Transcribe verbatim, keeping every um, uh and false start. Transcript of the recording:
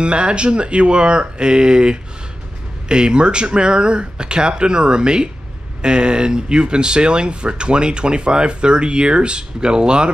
Imagine that you are a, a merchant mariner, a captain or a mate, and you've been sailing for twenty, twenty-five, thirty years. You've got a lot of